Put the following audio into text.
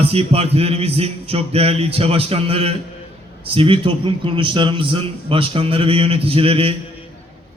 Siyasi partilerimizin çok değerli ilçe başkanları, sivil toplum kuruluşlarımızın başkanları ve yöneticileri,